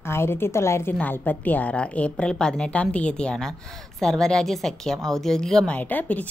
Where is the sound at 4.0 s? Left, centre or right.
Centre.